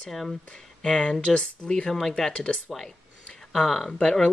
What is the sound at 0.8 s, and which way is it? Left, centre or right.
Speech, left.